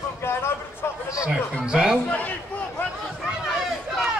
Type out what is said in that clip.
Seconds out.